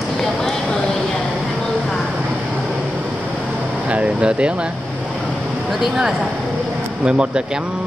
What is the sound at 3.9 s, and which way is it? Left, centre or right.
Speech, right.